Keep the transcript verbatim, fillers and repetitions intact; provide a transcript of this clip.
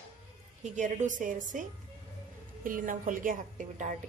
ಹೀಗೆರಡೂ ಸೇರಿಸಿ ಇಲ್ಲಿ ನಾವು ಹೊಲಿಗೆ ಹಾಕ್ತೀವಿ ಡಾರ್ಟ್ಗೆ.